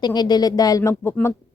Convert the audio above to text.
I-delete dahil mag